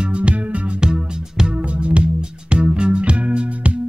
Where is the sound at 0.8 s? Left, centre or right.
Right.